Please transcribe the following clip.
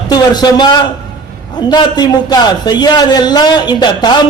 10 வருஷமா அதிமுக செய்யாதெல்லாம் இந்த.